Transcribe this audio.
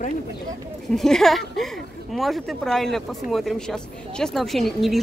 Может, и правильно, посмотрим сейчас. Честно, вообще не вижу.